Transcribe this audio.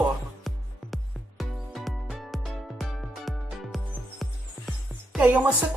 Forma. E aí é uma sequência.